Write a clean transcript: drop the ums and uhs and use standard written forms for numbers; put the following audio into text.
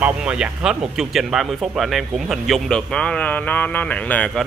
Bông mà giặt hết một chu trình 30 phút là anh em cũng hình dung được nó nặng nề cỡ.